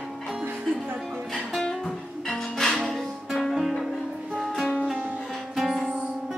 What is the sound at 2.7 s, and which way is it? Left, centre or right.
Music, centre.